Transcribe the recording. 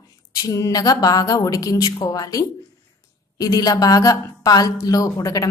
చిన్నగా బాగా ఉడికించుకోవాలి. ఇది ఇలా బాగా పాలలో ఉడకడం.